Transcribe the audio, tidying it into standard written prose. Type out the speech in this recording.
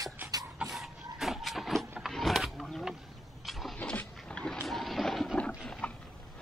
That one.